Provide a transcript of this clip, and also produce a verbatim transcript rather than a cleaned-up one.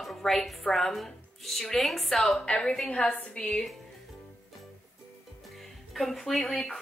Right from shooting, so everything has to be completely